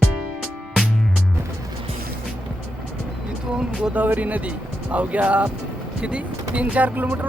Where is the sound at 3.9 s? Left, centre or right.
Right.